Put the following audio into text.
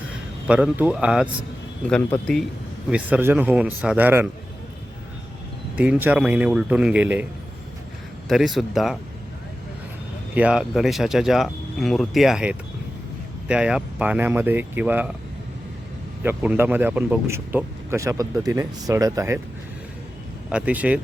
परंतु आज गणपती विसर्जन होऊन साधारण 3-4 महिने उलटून गेले, तरीसुद्धा या गणेशाच्या ज्या मूर्ती आहेत त्या या पाण्यामध्ये किंवा या कुंडामध्ये आपण बघू शकतो कशा पद्धतीने सडत आहेत. अतिशय.